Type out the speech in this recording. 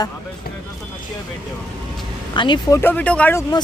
महाबळेश्वर येत असं नक्की भेट द्यावा. आणि फोटो बिटो काढूक मस्त.